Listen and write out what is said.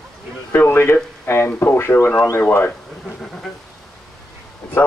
Phil Liggett and Paul Sherwen are on their way. And so